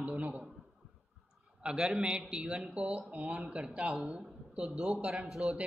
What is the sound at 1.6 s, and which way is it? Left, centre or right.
A man's voice, centre.